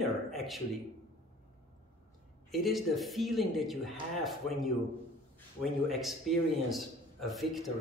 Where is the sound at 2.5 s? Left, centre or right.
Centre.